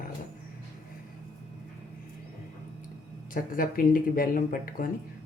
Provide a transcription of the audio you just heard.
చక్కగా పిండికి బెల్లం పట్టుకొని.